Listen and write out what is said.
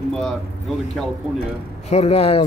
Northern California. So did I.